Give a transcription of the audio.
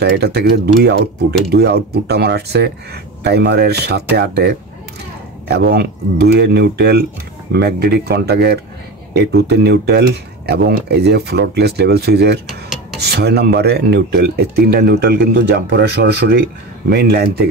এটা থেকে যে দুই আউটপুট, এই দুই আউটপুটটা আমার আসছে টাইমারের 7-8 এবং 2-এ নিউট্রাল, ম্যাগনেটিক কন্টাক্টের A2-তে নিউট্রাল এবং এই যে ফ্লোটলেস লেভেল সুইচের 6 নম্বরে নিউট্রাল। এই তিনটা নিউট্রাল কিন্তু জাম্পারের সরাসরি মেইন লাইন থেকে।